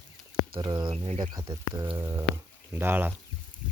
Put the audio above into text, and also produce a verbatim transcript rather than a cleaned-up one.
तर मेंढ्या खात्यात डाळा.